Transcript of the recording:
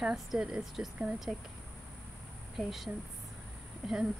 Past it, it's just going to take patience and